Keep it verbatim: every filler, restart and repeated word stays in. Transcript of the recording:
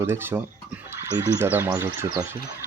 তো দেখছো এই দুই দাদা মাছ ধরছে পাশে।